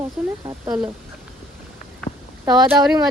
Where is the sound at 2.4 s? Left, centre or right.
Centre.